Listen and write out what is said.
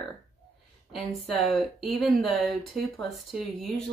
And so even though 2 plus 2 usually